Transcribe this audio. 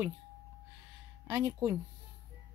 Аникунь.